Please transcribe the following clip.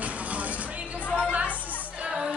Breaking for my sister.